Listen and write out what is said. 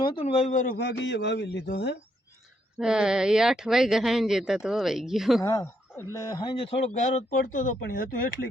હતું ને વાવી વાળો ભાગ એ વાવી લીધો હે. હા, એ 8 વાગ્યા હાંજે તો વવાઈ ગયો. હા, એટલે સાંજે થોડોક ગારો જ પડતો હતો, પણ હતું એટલી.